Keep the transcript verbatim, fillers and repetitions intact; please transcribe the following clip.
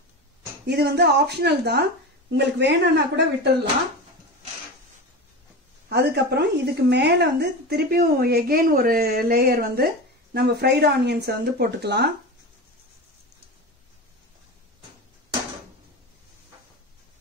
இது வந்து ஆப்ஷனல் தான், உங்களுக்கு வேணும்னா கூட விட்டுடலாம். அதுக்கப்புறம் இதுக்கு மேலே வந்து திருப்பியும் எகெயின் ஒரு லேயர் வந்து நம்ம ஃப்ரைட் ஆனியன்ஸை வந்து போட்டுக்கலாம்.